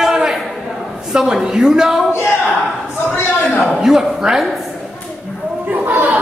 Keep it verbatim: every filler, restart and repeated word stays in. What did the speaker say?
Wait, wait. Someone you know? Yeah, somebody I know. You have friends?